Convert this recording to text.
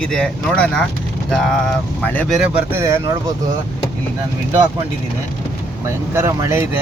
ಇದೆ ನೋಡೋಣ. ಈಗ ಮಳೆ ಬೇರೆ ಬರ್ತಿದೆ, ನೋಡ್ಬೋದು. ಇಲ್ಲಿ ನಾನು ವಿಂಡೋ ಹಾಕ್ಕೊಂಡಿದ್ದೀನಿ, ಭಯಂಕರ ಮಳೆ ಇದೆ.